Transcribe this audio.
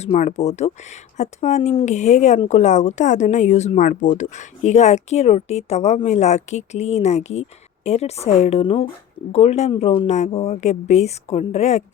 ಮಾಡ್ಬೋದು, ಅಥವಾ ನಿಮಗೆ ಹೇಗೆ ಅನುಕೂಲ ಆಗುತ್ತೋ ಅದನ್ನು ಯೂಸ್ ಮಾಡ್ಬೋದು. ಈಗ ಅಕ್ಕಿ ರೊಟ್ಟಿ ತವಾ ಮೇಲೆ ಹಾಕಿ ಕ್ಲೀನಾಗಿ ಎರಡು ಸೈಡೂ ಗೋಲ್ಡನ್ ಬ್ರೌನ್ ಆಗೋ ಹಾಗೆ ಬೇಯಿಸ್ಕೊಂಡ್ರೆ.